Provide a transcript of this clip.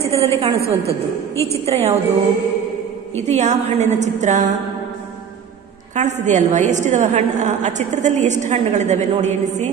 ಚಿತ್ರದಲ್ಲಿ ಕಾಣಿಸುವಂಥದ್ದು. ಈ ಚಿತ್ರ ಯಾವುದು? ಇದು ಯಾವ ಹಣ್ಣಿನ ಚಿತ್ರ ಕಾಣಿಸ್ತಿದೆಯಲ್ವಾ? ಎಷ್ಟಿದಾವೆ ಹಣ್ಣು ಆ ಚಿತ್ರದಲ್ಲಿ? ಎಷ್ಟು ಹಣ್ಣುಗಳಿದಾವೆ ನೋಡಿ ಎಣಿಸಿ.